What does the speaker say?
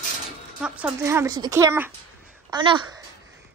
Oh, something happened to the camera. Oh no.